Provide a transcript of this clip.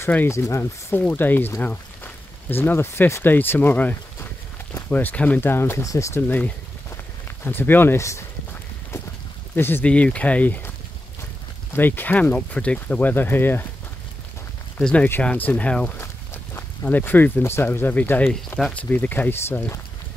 Crazy, man. 4 days now. There's another fifth day tomorrow where it's coming down consistently. And to be honest, this is the UK. They cannot predict the weather here. There's no chance in hell. And they prove themselves every day that to be the case. So.